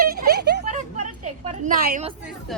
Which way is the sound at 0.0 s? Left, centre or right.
Right.